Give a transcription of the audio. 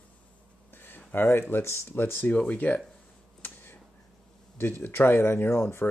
All right, let's see what we get. Try it on your own first.